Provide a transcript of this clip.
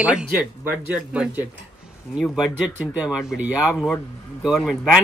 Budget, budget, budget. ನೀವು budget ಚಿಂತೆ ಮಾಡಬೇಡಿ. ಯಾವ note government ban.